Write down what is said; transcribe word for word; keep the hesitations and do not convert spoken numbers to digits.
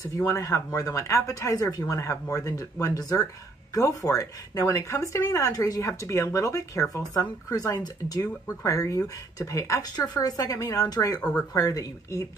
So if you wanna have more than one appetizer, if you wanna have more than one dessert, go for it. Now, when it comes to main entrees, you have to be a little bit careful. Some cruise lines do require you to pay extra for a second main entree or require that you eat